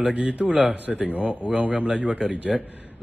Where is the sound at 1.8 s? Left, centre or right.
Right.